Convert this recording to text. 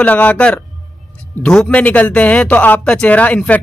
लगाकर धूप में निकलते हैं तो आपका चेहरा इन्फेक्ट।